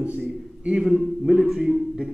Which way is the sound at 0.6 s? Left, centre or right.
Right.